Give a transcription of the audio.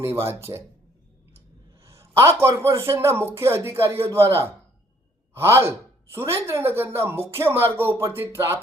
વાત છે. આ કોર્પોરેશનના મુખ્ય અધિકારીઓ દ્વારા હાલ સુરેન્દ્રનગરના મુખ્ય માર્ગો ઉપરથી ટ્રાફિક.